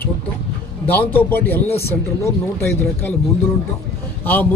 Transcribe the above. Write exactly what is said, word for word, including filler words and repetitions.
చూడటం, దాంతోపాటు ఎల్ఎస్ సెంటర్లో నూట ఐదు రకాల మందులు ఉండటం, ఆ.